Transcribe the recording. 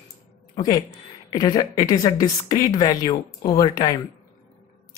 Okay, it is a discrete value over time.